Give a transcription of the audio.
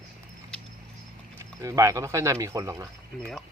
บ่ายก็ไม่ค่อยน่ามีคนหรอกนะ เหนียว